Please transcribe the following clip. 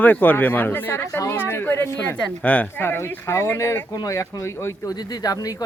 করবে মানুষ? স্যার একটা লিস্ট করে নিয়ে যান। হ্যাঁ। স্যার, ওই খাওয়ানোর কোনো এখন ওই যদি আপনি।